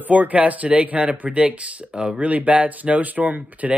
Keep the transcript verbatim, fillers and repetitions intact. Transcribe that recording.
The forecast today kind of predicts a really bad snowstorm today.